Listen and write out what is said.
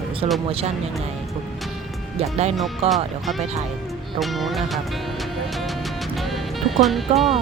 Slow motion ยังไง อยากได้นกก็เดี๋ยวค่อยไปถ่ายตรงนู้นนะครับ ทุกคนก็